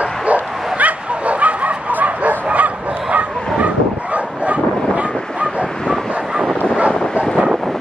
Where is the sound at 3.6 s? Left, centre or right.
Right.